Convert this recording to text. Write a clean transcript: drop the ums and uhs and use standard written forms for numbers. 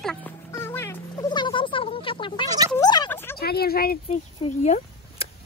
Charlie entscheidet sich für hier.